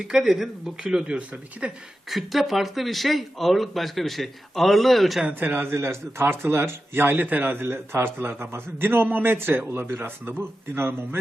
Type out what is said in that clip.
Dikkat edin, bu kilo diyoruz tabii ki de. Kütle farklı bir şey, ağırlık başka bir şey. Ağırlığı ölçen teraziler, tartılar, yaylı teraziler, tartılardan bahsediyorum. Dinamometre olabilir aslında bu. Dinamometre.